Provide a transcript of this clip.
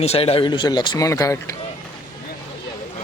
Side આવેલું છે લક્ષ્મણ ઘાટ.